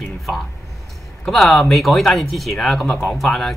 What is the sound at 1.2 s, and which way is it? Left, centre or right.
Speech, centre.